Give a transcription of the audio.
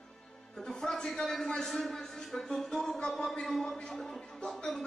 Pentru frații care nu mai sunt și pentru Doru Capapidu și pentru toată lumea.